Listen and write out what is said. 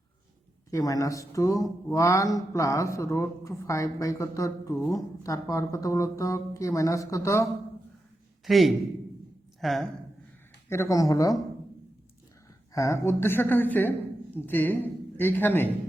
K minus two, one plus root five by কত? Two, তারপর কত বলতো? কে মাইনাস কত? থ্রি। হ্যাঁ, এরকম হলো। হ্যাঁ, উদ্দেশ্যটা হচ্ছে যে এইখানে।